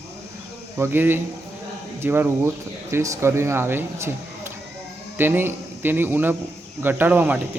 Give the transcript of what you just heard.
વગેરે જેવા રોગો તે સ્કર્વીમાં આવે છે. તેની ઉણપ ઘટાડવા માટે.